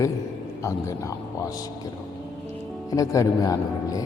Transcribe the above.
அங்கு நாம் வாசிக்கிறோம். எனக்கு அருமையானவர்களே,